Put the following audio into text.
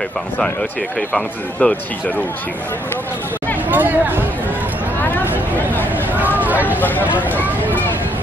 可以防晒，而且可以防止热气的入侵。